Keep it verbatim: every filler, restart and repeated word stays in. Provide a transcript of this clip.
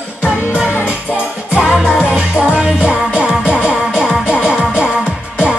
엄마한테 다 말할 거야.